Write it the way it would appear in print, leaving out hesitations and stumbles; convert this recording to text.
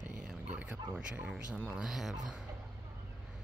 But yeah, I'm gonna get a couple more chairs. I'm gonna have.